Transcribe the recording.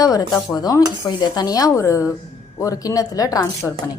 வறுத்தா போதும். இப்போ இதை தனியாக ஒரு கிண்ணத்தில் ட்ரான்ஸ்ஃபர் பண்ணி.